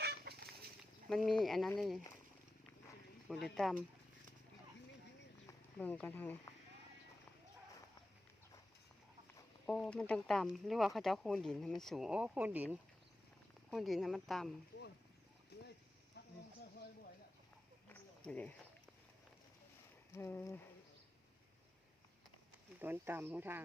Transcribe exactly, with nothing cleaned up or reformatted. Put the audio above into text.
มันมีอันนั้นนี่ บ่ได้ต่ำ เบิ่งก่อนทางนี้ โอ้ มันจั่งต่ำ หรือว่าเขาเจ้าคูนดินให้มันสูง โอ้ คูนดิน คูนดินให้มันต่ำ นี่เด้ เออ ต้นต่ำหนทาง